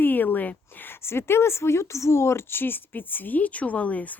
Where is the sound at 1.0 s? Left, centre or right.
Left.